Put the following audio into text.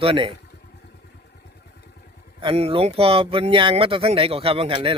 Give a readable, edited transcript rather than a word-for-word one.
ตัวนี่ อันหลวงพ่อเพิ่นย่างมาแต่ทางใดก็ครับ ว่างั้นห